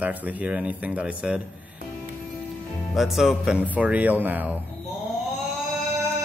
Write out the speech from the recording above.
Actually hear anything that I said. Let's open for real now.